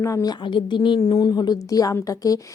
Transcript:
আমি আগের দিনই নুন হলুদ দিয়ে আমটাকে